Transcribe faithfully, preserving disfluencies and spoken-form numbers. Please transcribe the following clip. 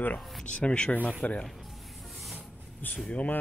Semišový materiál. Tu sú joma.